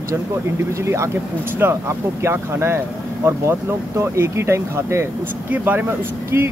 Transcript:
जन को इंडिविजुअली आके पूछना आपको क्या खाना है, और बहुत लोग तो एक ही टाइम खाते हैं, उसके बारे में उसकी।